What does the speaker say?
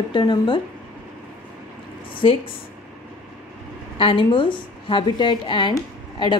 Chapter number 6, Animals, Habitat and Adaptation.